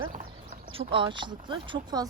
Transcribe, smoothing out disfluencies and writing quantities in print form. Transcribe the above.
Çok ağaçlıklı, çok fazla.